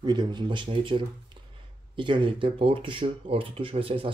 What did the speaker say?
Videomuzun başına geçiyorum. İlk öncelikle power tuşu, orta tuş ve ses.